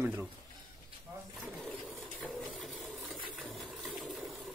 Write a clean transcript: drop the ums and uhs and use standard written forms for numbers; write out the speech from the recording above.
Minute.